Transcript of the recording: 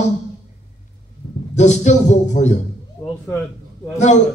They'll still vote for you. Well said. Well now,